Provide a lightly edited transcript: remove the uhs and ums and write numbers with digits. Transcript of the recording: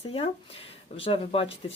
Вже ви бачите.